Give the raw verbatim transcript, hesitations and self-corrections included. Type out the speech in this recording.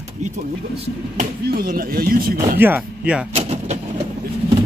You talk, you got, you got viewers on that, yeah, YouTube on that. Yeah, yeah.